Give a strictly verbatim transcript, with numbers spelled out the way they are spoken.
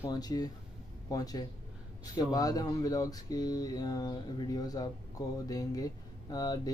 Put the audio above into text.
पहुँची पहुँचे उसके बाद हम व्लॉग्स की वीडियोस आपको देंगे।